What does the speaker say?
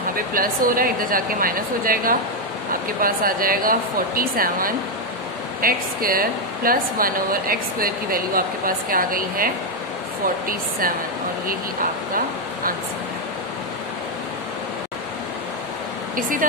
यहाँ पे प्लस हो रहा है, इधर जाके माइनस हो जाएगा, आपके पास आ जाएगा 47 x square plus 1 over x square की वैल्यू आपके पास क्या आ गई है 47, और यही आपका आंसर है। इसी तरह।